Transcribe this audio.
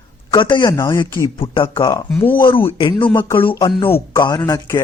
ಕಥೆಯ ನಾಯಕಿ ಪುಟ್ಟಕ್ಕ ಮೂವರು ಹೆಣ್ಣು ಮಕ್ಕಳು ಅನ್ನೋ ಕಾರಣಕ್ಕೆ.